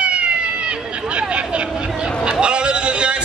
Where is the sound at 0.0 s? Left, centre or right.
Right.